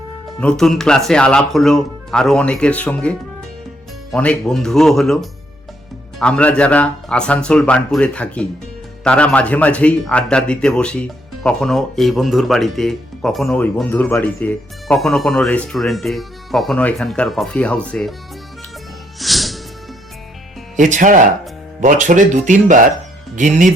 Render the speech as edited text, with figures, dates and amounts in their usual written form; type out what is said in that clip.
নতুন ক্লাসে আলাপ হলো আরও অনেকের সঙ্গে, অনেক বন্ধুও হলো। আমরা যারা আসানসোল বার্নপুরে থাকি তারা মাঝে মাঝেই আড্ডা দিতে বসি, কখনো এই বন্ধুর বাড়িতে, কখনো ওই বন্ধুর বাড়িতে, কখনো কোনো রেস্টুরেন্টে, কখনো এখানকার কফি হাউসে। এছাড়া বছরে দু তিনবার গিন্নি।